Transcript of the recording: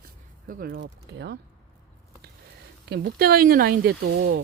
흙을 넣어 볼게요. 목대가 있는 아이인데도.